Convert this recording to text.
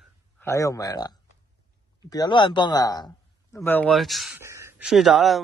还有没了？别乱蹦啊！那么我睡着了。